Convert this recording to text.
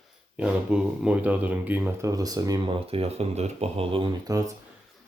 Yəni bu Moydadırın qiyməti hardasa 1000 manata yaxındır. Bahalı unitaz.